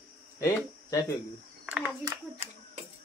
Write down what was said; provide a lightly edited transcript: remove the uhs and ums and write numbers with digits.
ए, चाय पियोगी? ना, बिस्कुट।